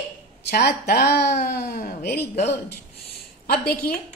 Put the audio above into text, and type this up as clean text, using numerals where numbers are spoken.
छाता। Very good. अब देखिए।